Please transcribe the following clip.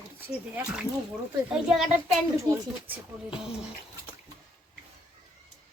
সে দেখ, বড় তো। ওই জায়গাটা প্যান্ট ঢুকিয়েছি। করে।